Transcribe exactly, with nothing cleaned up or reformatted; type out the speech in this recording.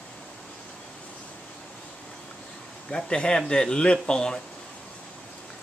Got to have that lip on it.